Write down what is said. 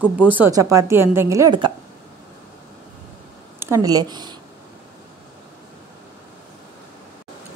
കുബൂസോ ചപ്പാത്തിയോ എന്തെങ്കിലും എടുക്കാം. കണ്ടില്ലേ?